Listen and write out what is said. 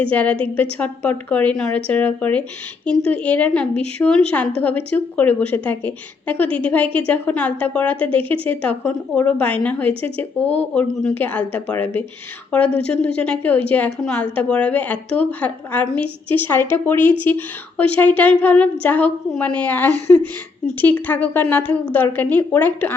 যারা দেখবে ছটপট করে, নড়াচড়া করে, কিন্তু এরা না ভীষণ শান্তভাবে চুপ করে বসে থাকে। দেখো দিদিভাইকে যখন আলতা পরাতে দেখেছে তখন ওরও বায়না হয়েছে যে ও ওর বুনুকে আলতা পরাবে। ওরা দুজন দুজনাকে ওই যে এখনও আলতা পরাবে। এত আমি যে শাড়িটা পরিয়েছি ওই শাড়িটা আমি ভাবলাম যা হোক মানে ঠিক থাকুক আর না থাকুক দরকার নেই, ওরা একটু।